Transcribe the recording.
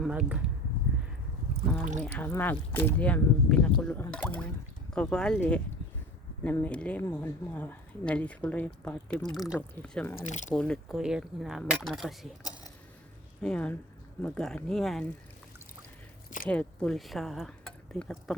Amag. Mga may amag. Pwede yan. Pinakuluan kong kawali na may lemon. Mga inalis ko lang yung parteng bulok. Yung sa mga napulot ko yan. Inamag na kasi. Ngayon, magaan yan. Helpful sa tinakpang.